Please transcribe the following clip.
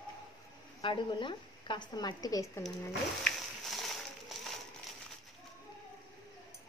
అడుగున కాస్త మట్టి వేస్తున్నానండి.